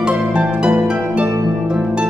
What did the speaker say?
(no speech)